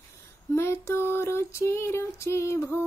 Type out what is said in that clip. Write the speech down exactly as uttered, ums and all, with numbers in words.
मैं तो रुचि रुचि।